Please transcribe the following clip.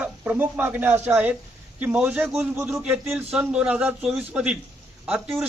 प्रमुख मागण्या अशा आहेत की मौजे गुंज बुद्रुक येथील सन 2024 मधील अतिवृष्टी.